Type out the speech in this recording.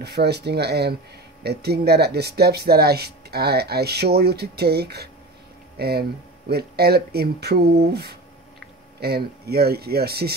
The first thing, the steps that I show you to take will help improve your system.